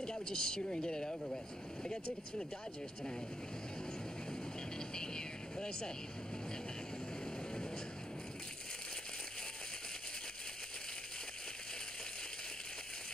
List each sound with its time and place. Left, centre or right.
0.0 s speech: centre
4.9 s speech: centre